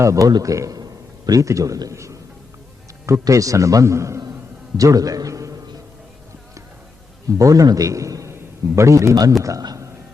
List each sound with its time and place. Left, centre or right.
0.0 s a man's voice: right
0.3 s a man's voice: right
4.8 s a man's voice: right
7.3 s a man's voice: right